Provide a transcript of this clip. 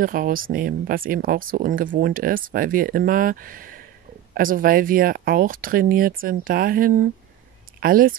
Rausnehmen, was eben auch so ungewohnt ist, weil wir auch trainiert sind dahin, alles,